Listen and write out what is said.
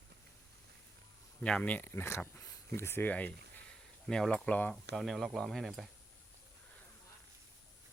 ยามนี้นะครับไปซื้อไอ้ แนวล็อกล้อเอาแนวล็อกล้อมาให้หน่อยไป